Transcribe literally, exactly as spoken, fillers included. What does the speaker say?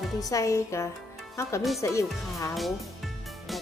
ที่ใส่ก็เฮาก็มีซีอิ๊วขาว แล้ว